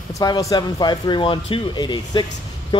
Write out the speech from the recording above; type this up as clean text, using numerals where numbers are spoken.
It's 507-531-2886. Come